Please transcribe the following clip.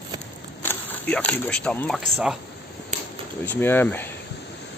Jakiegoś tam maksa. Weźmiemy.